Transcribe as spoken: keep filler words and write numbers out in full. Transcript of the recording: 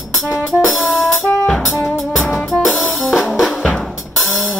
(no speech)